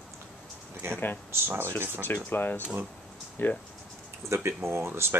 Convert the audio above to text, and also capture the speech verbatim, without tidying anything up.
Again, Okay, it's just slightly different. The two players. And, yeah. With a bit more, the space.